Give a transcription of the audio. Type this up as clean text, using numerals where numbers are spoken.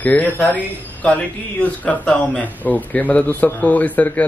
ये सारी quality use करता हूँ मैं। ओके, मतलब तो सबको इस तरह के।